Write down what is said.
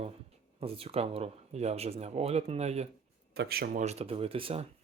За цю камеру я вже зняв огляд на неї, так що можете дивитися.